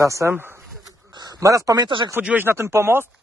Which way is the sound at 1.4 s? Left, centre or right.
Right.